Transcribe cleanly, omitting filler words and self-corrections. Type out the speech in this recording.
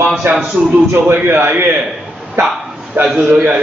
方向速度就会越来越大，速度越来越。